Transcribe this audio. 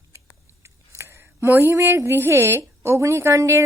মহিমের গৃহে অগ্নিকাণ্ডের।